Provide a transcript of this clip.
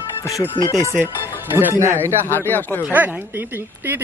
Shoot নিতেছে। বুদ্ধি নাই, এটা হাটে আসলে। কথাই নাই।